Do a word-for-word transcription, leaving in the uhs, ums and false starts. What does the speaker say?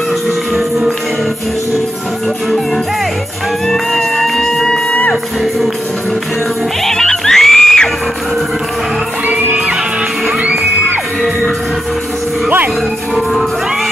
One.